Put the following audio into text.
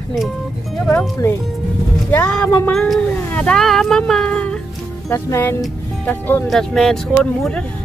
Nee. Jawel, nee. Ja, mama. Daar, mama. Dat is mijn schoonmoeder.